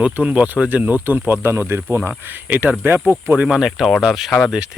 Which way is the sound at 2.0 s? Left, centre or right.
Right.